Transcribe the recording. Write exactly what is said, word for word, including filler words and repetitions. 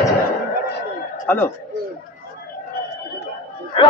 Hello.